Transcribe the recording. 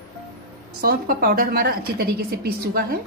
सौंफ का पाउडर हमारा अच्छी तरीके से पीस चुका है।